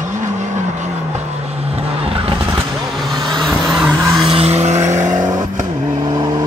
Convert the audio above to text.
(no speech)